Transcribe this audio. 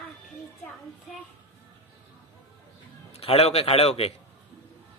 आखिरी चांस है। खड़े होके, खड़े होके।